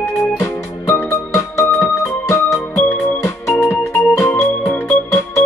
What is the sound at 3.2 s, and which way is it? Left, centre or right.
Music, left.